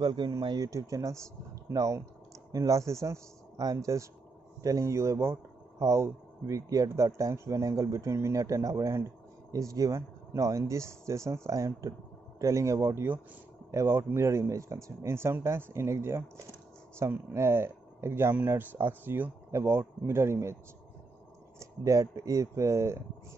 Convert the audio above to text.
Welcome in my YouTube channels. Now in last sessions I am just telling you about how we get the times when angle between minute and hour hand is given. Now in this sessions I am telling about you about mirror image concept. In sometimes in exam some examiners ask you about mirror image, that if